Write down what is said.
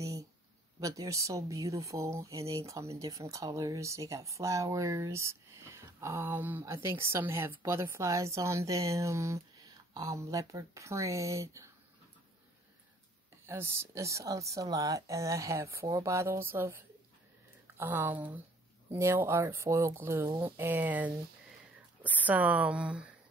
But they're so beautiful, and they come in different colors. They got flowers. I think some have butterflies on them, leopard print. It's a lot. And I have 4 bottles of nail art foil glue and some